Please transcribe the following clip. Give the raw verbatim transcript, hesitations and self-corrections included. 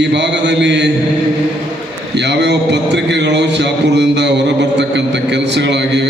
ಈ ಭಾಗದಲ್ಲಿ ಯಾವ್ಯಾವ ಪತ್ರಿಕೆಗಳು ಶಾಪುರದಿಂದ ಹೊರಬರ್ತಕ್ಕಂಥ ಕೆಲಸಗಳಾಗಿವೆ.